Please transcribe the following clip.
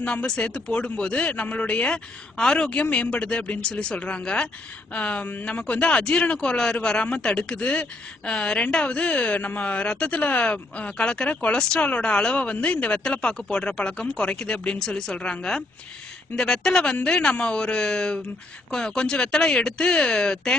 சுண்ணாம்பு சேர்த்து போடும்போது நம்மளுடைய ஆரோக்கியம் மேம்படுது அப்படின்னு சொல்லி சொல்றாங்க. நமக்கு வந்து அஜீரண கோளாறு வராம தடுக்குது. ரெண்டாவது நம்ம ரத்தத்துல கலக்கிற கொலஸ்ட்ராலோட அளவை வந்து இந்த வெத்தலை பாக்கு போடுற பழக்கம் குறைக்குது அப்படின்னு சொல்லி சொல்றாங்க. இந்த வெத்தலை வந்து நம்ம ஒரு கொஞ்சம் வெத்தலை எடுத்து